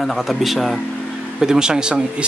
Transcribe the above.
Nakatabi siya. Pwede mo siyang isang